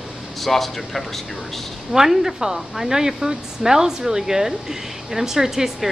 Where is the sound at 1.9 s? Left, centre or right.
Centre.